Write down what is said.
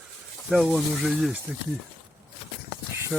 Да вон уже есть такие.